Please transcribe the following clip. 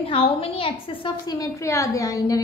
How many axes of symmetry are there in a